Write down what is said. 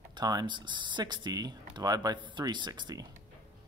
Times 60 divided by 360.